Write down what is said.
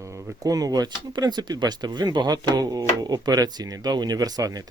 Виконувати. Ну, в принципі, бачите, він багато операційний, да, універсальний.